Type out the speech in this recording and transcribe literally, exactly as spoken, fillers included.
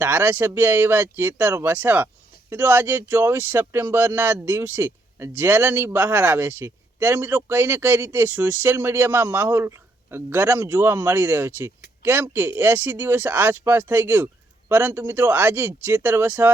ધારાસભ્ય એવા ચૈતર વસાવા મિત્રો આજે ચોવીસ સપ્ટેમ્બરના દિવસે જેલની બહાર આવે છે, ત્યારે મિત્રો કઈ ને કઈ રીતે સોશિયલ મીડિયામાં માહોલ ગરમ જોવા મળી રહ્યો છે. કેમ કે એંસી દિવસ આસપાસ થઈ ગયું, પરંતુ મિત્રો આજે ચૈતર વસાવા.